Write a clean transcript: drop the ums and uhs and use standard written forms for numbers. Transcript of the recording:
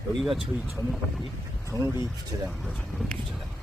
여기가 저희 전호리 주차장입니다. 전호리 주차장.